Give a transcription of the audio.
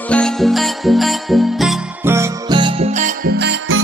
(no speech)